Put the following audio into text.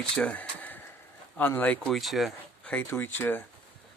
Unlajkujcie, hejtujcie.